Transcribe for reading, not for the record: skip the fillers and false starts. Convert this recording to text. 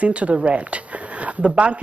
Into the red. The bank.